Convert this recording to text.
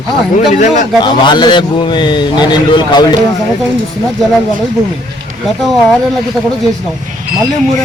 వాళ్ళదే భూమి. నేను ఇన్ని రోజులు కౌలు 15 సంవత్సరాల నుంచి చూస్తున్నా జలాలు వాళ్ళది భూమి. గత 6 ఏళ్ల క్రితం కూడా చేసినాం. మళ్ళీ 3.